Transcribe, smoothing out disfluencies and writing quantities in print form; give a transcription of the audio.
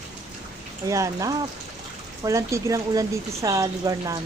Ayan, na walang tigil ang ulan dito sa lugar namin.